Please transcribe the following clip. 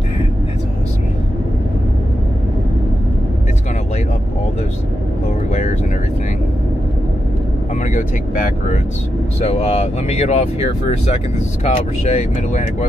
That's awesome. It's gonna light up all those lower layers and everything. I'm gonna go take back roads. So let me get off here for a second. This is Kyle Brichet, Mid-Atlantic Weather.